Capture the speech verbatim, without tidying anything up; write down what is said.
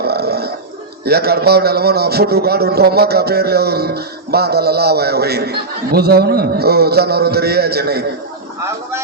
एका पाहुण्याला म्हणा फोटो काढून ठेवा, मका पेरल्यावर बांधाला लावाय होईल. बुजाव ना. हो, जनावर तरी यायचे नाही.